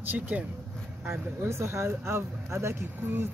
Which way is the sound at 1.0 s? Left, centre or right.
Right.